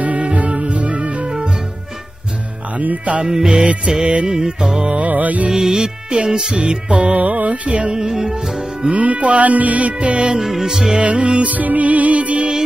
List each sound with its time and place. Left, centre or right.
0.0 s music: right
2.8 s music: right
3.3 s music: centre
4.0 s music: right
4.3 s music: centre
4.9 s music: right
5.5 s music: centre
8.9 s music: right
10.4 s music: centre
11.0 s music: right
11.5 s music: right